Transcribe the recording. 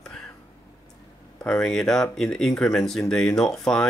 Powering it up in increments in the 0.5.